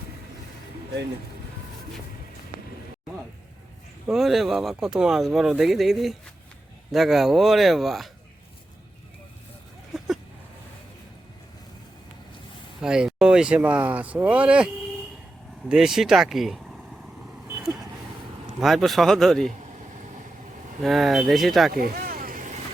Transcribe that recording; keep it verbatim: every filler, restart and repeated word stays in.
ওরে বাবা, কত মাছ বড়, দেখি দেখি দেখি দেখা। ওরে বাহ, হাই ওই সে মাছ, ওরে দেশি টাকি ভাইপো সহধরি। হ্যাঁ, দেশি টাকি।